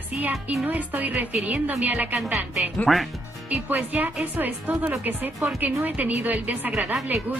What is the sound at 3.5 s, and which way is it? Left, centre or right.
A woman's voice, right.